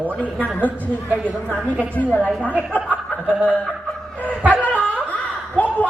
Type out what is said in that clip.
นี่นั่งนึกชื่อแกอยู่ตรงนั้นนี่แกชื่ออะไรนะ ฉันเหรอพวกผัว